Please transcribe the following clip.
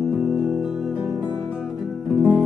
(no speech)